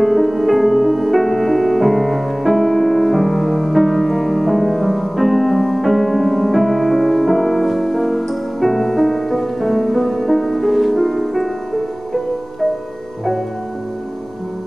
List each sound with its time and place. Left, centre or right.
0.0 s music: centre